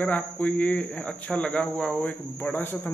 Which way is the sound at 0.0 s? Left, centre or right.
Centre.